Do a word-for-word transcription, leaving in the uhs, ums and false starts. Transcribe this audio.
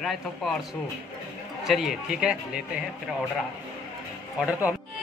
Dry thukpa और soup. चलिए ठीक है, लेते हैं फिर ऑर्डर। ऑर्डर तो हम।